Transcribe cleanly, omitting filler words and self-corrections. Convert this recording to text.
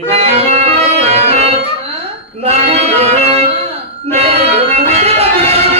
నన్ను నేను.